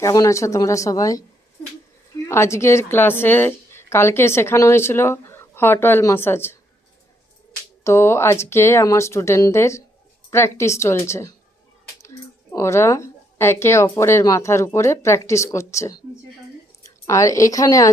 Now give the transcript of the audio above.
কেমন আছো তোমরা সবাই? আজকের ক্লাসে কালকে শেখানো হয়েছিল hot oil massage. তো আজকে আমার স্টুডেন্টদের প্র্যাকটিস চলছে। ওরা একে অপরের মাথার উপরে প্র্যাকটিস করছে। আর এখানে।